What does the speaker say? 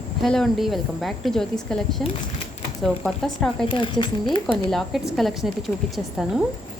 Hello అండి, welcome back to Jyothi's collections. So కొత్త stock అయితే వచ్చేసింది. కొన్ని లాకెట్స్ కలెక్షన్ అయితే చూపించేస్తాను.